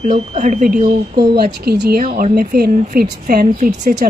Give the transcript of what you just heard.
लोग हर वीडियो को वॉच कीजिए। और मैं फैन फिर से चल।